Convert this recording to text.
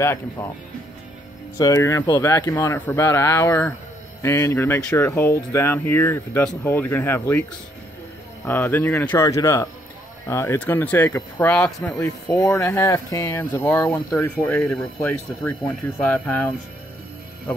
Vacuum pump. So you're going to pull a vacuum on it for about an hour, and you're going to make sure it holds down here. If it doesn't hold, you're going to have leaks. Then you're going to charge it up. It's going to take approximately 4.5 cans of R134A to replace the 3.25 pounds of